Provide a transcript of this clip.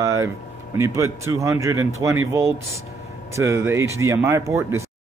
When you put 220 volts to the HDMI port, this